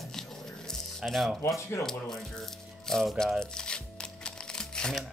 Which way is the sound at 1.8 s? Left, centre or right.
Centre.